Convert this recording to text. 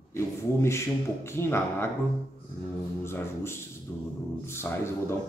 Eu vou mexer um pouquinho na água, nos ajustes do sais, eu vou dar um